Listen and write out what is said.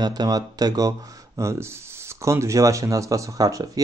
Na temat tego, skąd wzięła się nazwa Sochaczew.